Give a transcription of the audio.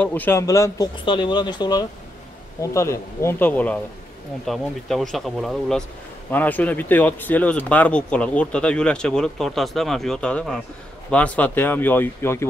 O'shan bilan 9 talik bo'ladi, nechta bo'ladi? 10 talik, 10 ta bo'ladi. 10 ta, 11 ta o'shaqa bo'ladi. Ular mana shuni bitta yotkizsanglar o'zi bar bo'lib qoladi. O'rtada yo'lakcha bo'lib tortasizlar, mana shu yotadi. Mana bar sifatida ham yoki.